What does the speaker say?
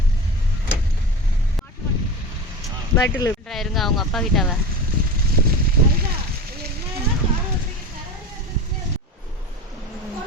பாட்டில் இருங்க அவங்க அப்பா கிட்டவ.